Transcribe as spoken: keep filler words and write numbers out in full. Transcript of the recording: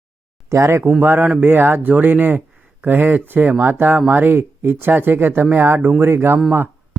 ત્યારે કુંભારણ બે હાથ જોડીને કહે છે, માતા, મારી ઈચ્છા છે કે તમે આ ડુંગરી ગામમાં.